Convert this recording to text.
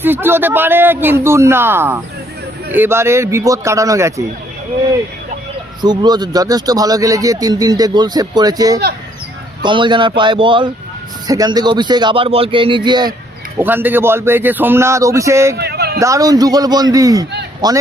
সৃষ্টি হতে পারে, কিন্তু না, এবারের বিপদ কাটানো গেছে। শুভ্র যথেষ্ট ভালো খেলেছে, তিনটে গোল সেভ করেছে। কমল জানার পায়ে বল, সেখান থেকে অভিষেক আবার বল কেড়ে নিয়েছে, ওখান থেকে বল পেয়েছে সোমনাথ। অভিষেক দারুণ যুগলবন্দি, অনেক।